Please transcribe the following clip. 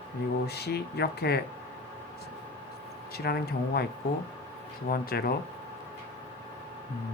그리고 C 이렇게 칠하는 경우가 있고, 두 번째로.